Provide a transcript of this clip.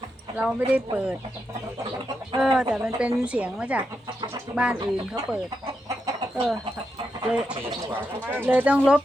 เราไม่ได้เปิด เออ แต่มันเป็นเสียงมาจากบ้านอื่นเขาเปิด เออ เลยต้องลบ